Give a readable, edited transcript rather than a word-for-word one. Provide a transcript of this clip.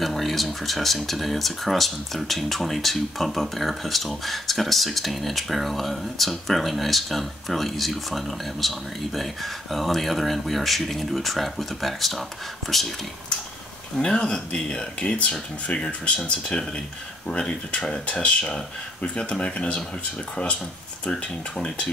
Gun we're using for testing today, it's a Crosman 1322 pump-up air pistol. It's got a 16-inch barrel. It's a fairly nice gun, fairly easy to find on Amazon or eBay. On the other end, we are shooting into a trap with a backstop for safety. Now that the gates are configured for sensitivity, we're ready to try a test shot. We've got the mechanism hooked to the Crosman 1322.